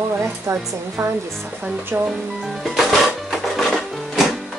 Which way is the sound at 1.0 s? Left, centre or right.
Right.